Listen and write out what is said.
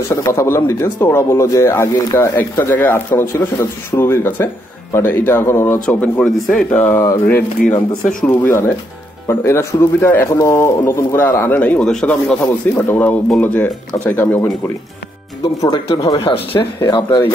সাথে কথা বললাম ডিটেলস, তো ওরা বললো যে আগে এটা একটা জায়গায় আটকানো ছিল, সেটা হচ্ছে সুরভির কাছে, বাট এটা এখন ওরা হচ্ছে ওপেন করে দিছে। এটা রেড গ্রিন আনতেছে, সুরভি আনে, বাট এরা সুরভিটা এখনো নতুন করে আর আনে নাই। ওদের সাথে আমি কথা বলছি, বাট ওরা বললো যে আচ্ছা এটা আমি ওপেন করি। একদম প্রোটেক্টেড ভাবে আসছে। আপনার।